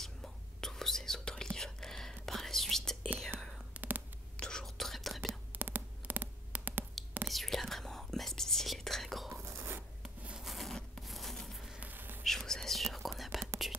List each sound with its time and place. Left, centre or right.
0.0 s whispering: centre
3.7 s whispering: right
4.4 s whispering: centre
5.5 s a sound: right
7.2 s whispering: centre
9.3 s whispering: right
10.4 s a sound: centre
11.8 s a sound: right
12.2 s whispering: centre